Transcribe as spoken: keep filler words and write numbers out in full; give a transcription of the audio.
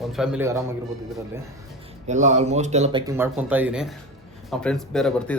ಒಂದು ಫ್ಯಾಮಿಲಿ ಆರಾಮಾಗಿರ್ಬೋದು ಇದರಲ್ಲಿ. ಎಲ್ಲ ಆಲ್ಮೋಸ್ಟ್ ಎಲ್ಲ ಪ್ಯಾಕಿಂಗ್ ಮಾಡ್ಕೊತಾ ಇದ್ದೀನಿ. ನಮ್ಮ ಫ್ರೆಂಡ್ಸ್ ಬೇರೆ ಬರ್ತಿದ್ದಾರೆ.